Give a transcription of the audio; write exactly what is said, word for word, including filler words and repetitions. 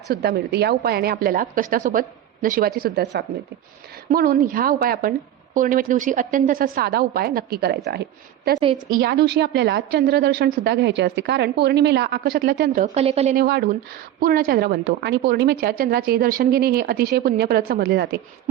सुद्धा मिळते. या उपायाने आपल्याला कष्टासोबत नशिबाची सुद्धा साथ मिळते. म्हणून ह्या उपाय आपण पौर्णिमेच्या दिवशी अत्यंत असा साधा उपाय नक्की करायचा आहे. तसेच या दिवशी आपल्याला चंद्रदर्शन सुद्धा घ्यायचे असते, कारण पौर्णिमेला आकाशातला चंद्र कलेकलेने वाढून पूर्ण चंद्र बनतो आणि पौर्णिमेच्या चंद्राचे दर्शन घेणे हे अतिशय पुण्यप्रद समजले जाते.